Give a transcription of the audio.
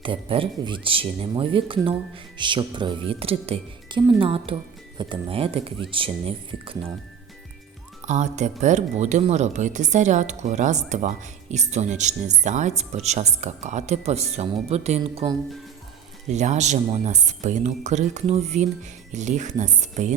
Тепер відчинимо вікно, щоб провітрити кімнату. Ведмедик відчинив вікно. А тепер будемо робити зарядку. Раз, два. І сонячний заєць почав скакати по всьому будинку. Ляжемо на спину, крикнув він, ліг на спину.